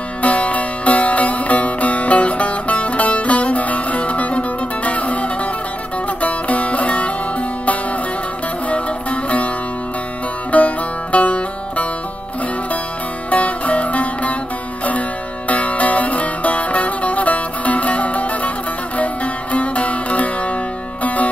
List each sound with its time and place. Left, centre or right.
0.2 s music: left
8.6 s music: left
10.5 s music: left
13.3 s music: left